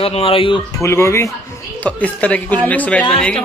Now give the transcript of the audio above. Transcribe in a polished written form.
तुम्हारा you fool गोभी, तो इस तरह की कुछ मिक्स वेज बनेगी।